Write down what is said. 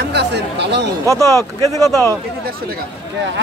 কত কেজি? কত? কেজি 150 টাকা।